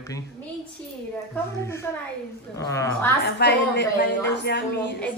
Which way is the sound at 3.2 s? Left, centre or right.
Left.